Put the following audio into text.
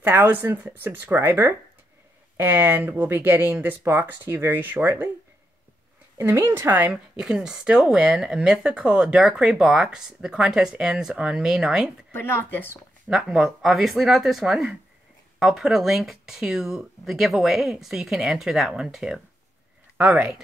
1,000th subscriber, and we'll be getting this box to you very shortly. In the meantime, you can still win a mythical Darkray box. The contest ends on May 9th. But not this one. Not, well, obviously not this one. I'll put a link to the giveaway so you can enter that one too. All right.